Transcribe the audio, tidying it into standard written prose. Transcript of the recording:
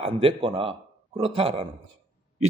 안 됐거나 그렇다라는 거죠.